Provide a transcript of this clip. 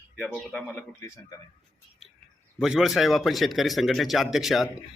याबाबत आम्हाला कुठलीही शंका नाही. भुजबळ साहेब, आपण शेतकरी संघटनेचे अध्यक्ष आहात.